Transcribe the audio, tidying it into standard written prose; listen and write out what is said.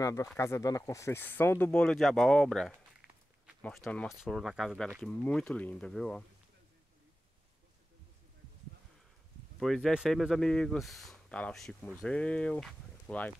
Na casa da Dona Conceição do Bolo de Abóbora. Mostrando umas flores na casa dela aqui, muito linda, viu? Pois é isso aí, meus amigos. Tá lá o Chico Museu. Lá.